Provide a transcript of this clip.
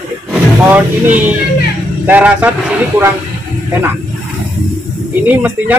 Pohon ini saya rasa di sini kurang enak. Ini mestinya.